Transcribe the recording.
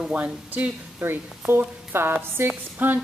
1, 2, 3, 4, 5, 6, punch.